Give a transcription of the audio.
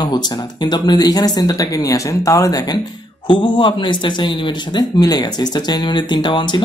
হচ্ছে না। কিন্তু আপনি যদি এখানে সেন্টারটাকে নিয়ে আসেন তাহলে দেখেন হুবহু আপনার স্ট্রাকচার এলিমেন্টের সাথে মিলে গেছে। স্ট্রাকচার এলিমেন্টের 3টা 1 ছিল।